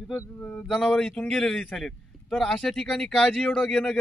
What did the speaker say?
तिथं जनावर इथून गेलेली दिसायलेत. तर अशा ठिकाणी काळजी एवढं घेणं.